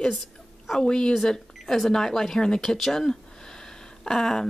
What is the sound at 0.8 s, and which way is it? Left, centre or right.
Speech, centre.